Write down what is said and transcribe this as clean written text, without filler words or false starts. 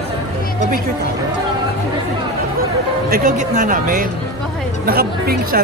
Pa-picture tayo. Ikaw gitna namin. Bakit? Naka-pink siya.